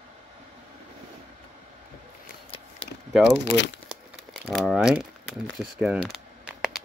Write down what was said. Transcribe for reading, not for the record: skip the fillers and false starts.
Go with. Alright, I'm just gonna.